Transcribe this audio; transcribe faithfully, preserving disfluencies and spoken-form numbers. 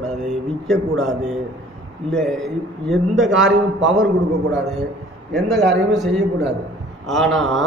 விற்கக்கூடாது, இல்லை எந்த காரியமும் பவர் கொடுக்கக்கூடாது, எந்த காரியமும் செய்யக்கூடாது. ஆனால்.